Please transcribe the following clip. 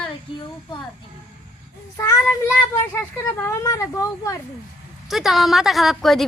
কি উপহার দিবি? স্যার, আমি লেখাপড়া শেষ করে বাবা মারে বউ উপহার দিব। তুই তো আমার মাথা খারাপ করে দিবি।